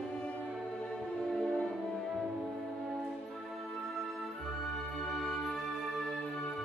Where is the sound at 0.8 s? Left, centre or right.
Centre.